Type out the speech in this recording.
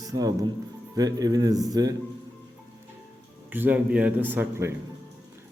Alın ve evinizde güzel bir yerde saklayın.